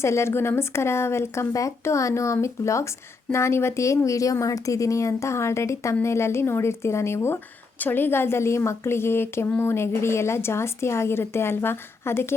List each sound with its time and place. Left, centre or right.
0.0 s a woman's voice: left
1.5 s a woman's voice: left
7.8 s a woman's voice: left